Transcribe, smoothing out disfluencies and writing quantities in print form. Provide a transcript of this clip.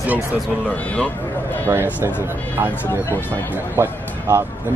Youngsters will learn, you know? Very extensive answer there, Coach, thank you. But let